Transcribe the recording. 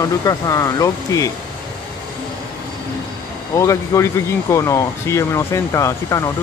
ルカさん、ロッキー。大垣共立銀行の CM のセンター、北野ル。